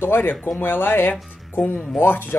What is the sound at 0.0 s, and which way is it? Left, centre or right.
Speech, left.